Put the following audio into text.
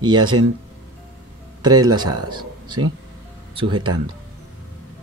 Y hacen 3 lazadas, ¿sí? Sujetando.